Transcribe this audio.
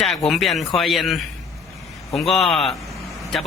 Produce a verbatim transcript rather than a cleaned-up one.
จากผมเปลี่ยนคอยเย็น ผมก็ จะ